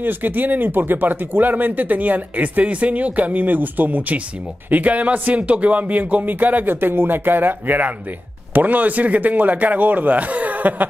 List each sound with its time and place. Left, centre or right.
0.0 s speech: right